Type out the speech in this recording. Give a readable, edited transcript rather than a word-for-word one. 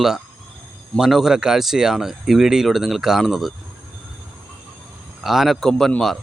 മനോഹര കാഴ്ചയാണ് ഈ വീഡിയോയിലൂടെ നിങ്ങൾ കാണുന്നത്. ആനക്കൊമ്പന്മാർ.